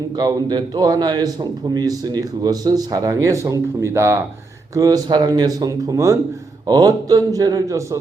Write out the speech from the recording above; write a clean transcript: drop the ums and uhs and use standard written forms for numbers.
가운데 또 하나의 성품이 있으니 그것은 사랑의 성품이다. 그 사랑의 성품은 어떤 죄를 졌어도